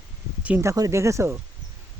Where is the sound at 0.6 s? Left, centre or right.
Right.